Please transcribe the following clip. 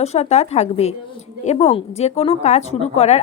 অলসতা থাকবে এবং যে কোনো কাজ শুরু করার।